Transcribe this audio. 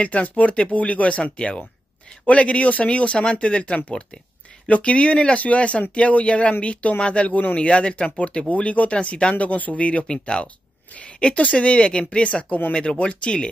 El transporte público de Santiago. Hola queridos amigos amantes del transporte. Los que viven en la ciudad de Santiago ya habrán visto más de alguna unidad del transporte público transitando con sus vidrios pintados. Esto se debe a que empresas como Metropol Chile,